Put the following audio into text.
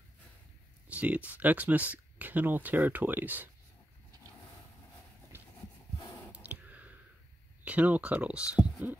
See, it's Xmas Kennel Territoys. Kennel Cuddles.